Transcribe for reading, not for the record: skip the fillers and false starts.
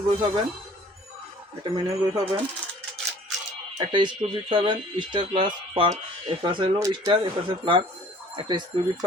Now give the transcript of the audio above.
বই পাবেন, একটা ম্যানুয়াল বই পাবেন, একটা স্ক্রু বিট পাবেন, স্টার প্লাস পার, এ পাশে হলো স্টার, এ পাশে প্লাস, একটা স্ক্রু বিট।